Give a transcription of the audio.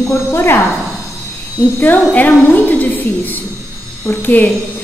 Incorporava. Então, era muito difícil, porque